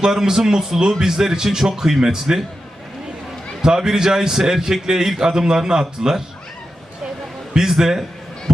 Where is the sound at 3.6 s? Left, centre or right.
Centre.